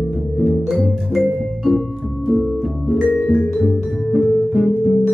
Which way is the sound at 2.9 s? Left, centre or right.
Centre.